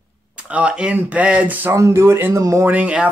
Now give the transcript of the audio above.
in bed. Some do it in the morning after.